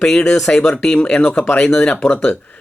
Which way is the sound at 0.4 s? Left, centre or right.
Centre.